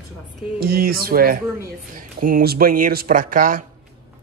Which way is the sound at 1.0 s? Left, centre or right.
Right.